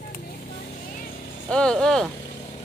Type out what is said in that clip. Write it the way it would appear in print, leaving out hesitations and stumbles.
เออ เออ